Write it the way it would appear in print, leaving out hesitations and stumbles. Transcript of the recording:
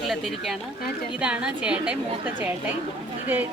വീട്ടിലെത്തിയിരിക്കുകയാണ്. ഇതാണ് ചേട്ടൻ, മൂത്ത ചേട്ടൻ. ഇത്.